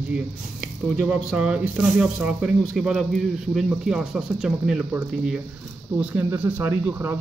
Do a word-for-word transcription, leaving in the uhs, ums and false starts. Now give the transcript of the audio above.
है। तो जब आप इस तरह से आप साफ़ करेंगे, उसके बाद आपकी सूरजमुखी आस्ता आस्ता चमकने लग पड़ती है। तो उसके अंदर से सारी जो ख़राब।